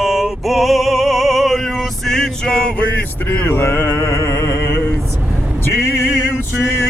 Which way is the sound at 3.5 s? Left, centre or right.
Left.